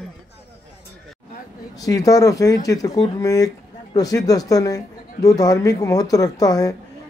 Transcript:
सीता रसोई चित्रकूट में एक प्रसिद्ध स्थल है जो धार्मिक महत्व रखता है।